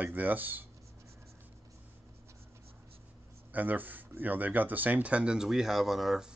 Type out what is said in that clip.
Like this. And they're, you know, they've got the same tendons we have on our